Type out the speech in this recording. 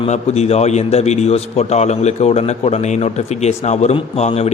நம்ம புதிதாக எந்த வீடியோஸ் போட்டாலும் உங்களுக்கு உடனுக்குடனே நோட்டிஃபிகேஷனாக வரும். வாங்க.